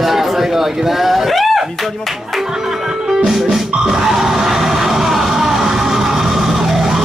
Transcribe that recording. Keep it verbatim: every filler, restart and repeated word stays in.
最後いきます。水あります？